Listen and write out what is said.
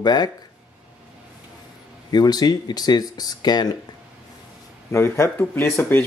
Back, you will see it says scan. Now you have to place a page.